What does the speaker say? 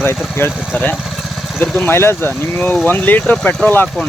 ರೈತರು ಕೇಳ್ತಿರ್ತಾರೆ. ಇದ್ರದ್ದು ಮೈಲೇಜ್ ನೀವು 1 ಲೀಟ್ರ್ ಪೆಟ್ರೋಲ್ ಹಾಕೊಂಡು.